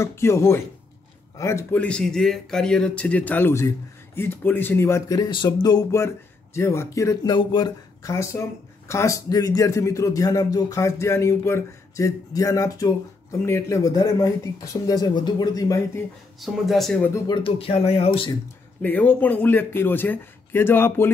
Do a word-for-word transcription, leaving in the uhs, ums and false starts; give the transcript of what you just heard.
શક્ય હોય. આ જ પોલિસી જે કાર્યરત છે, જે ચાલુ છે, એ જ પોલિસીની વાત કરીએ. શબ્દો ઉપર, જે વાક્ય રચના ઉપર ખાસ ખાસ જે વિદ્યાર્થી મિત્રો ધ્યાન આપજો, ખાસ જે આની ઉપર જે ધ્યાન આપજો, તમને એટલે વધારે માહિતી સમજાશે, વધુ પડતી માહિતી સમજાશે, વધુ પડતો ખ્યાલ અહીંયા આવશે. એટલે એવો પણ ઉલ્લેખ કર્યો છે કે જો આ પોલિસી.